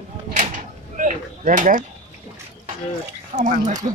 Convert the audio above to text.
দেন দেন।